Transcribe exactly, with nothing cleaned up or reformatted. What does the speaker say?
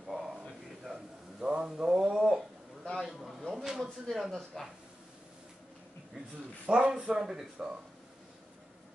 だんど。来の嫁もつでなんですか。いつバンスランペてきた。